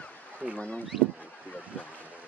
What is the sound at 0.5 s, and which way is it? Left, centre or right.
Speech, left.